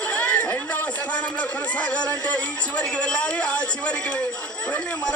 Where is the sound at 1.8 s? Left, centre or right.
Centre.